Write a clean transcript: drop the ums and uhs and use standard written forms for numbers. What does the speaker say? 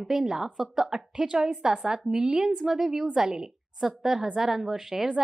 कॅम्पेनला फक्त 48 तासात मिलियन्समध्ये व्ह्यूज आलेले, 70 हजारांवर शेअर.